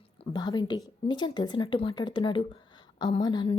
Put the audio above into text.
బావేంటి నిజం తెలిసినట్టు మాట్లాడుతున్నాడు? అమ్మా నాన్న.